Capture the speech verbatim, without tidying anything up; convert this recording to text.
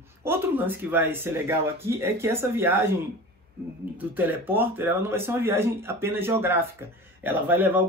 Outro lance que vai ser legal aqui é que essa viagem do teleporter, ela não vai ser uma viagem apenas geográfica. Ela vai levar o